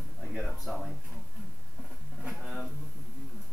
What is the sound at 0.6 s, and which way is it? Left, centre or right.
Speech, centre.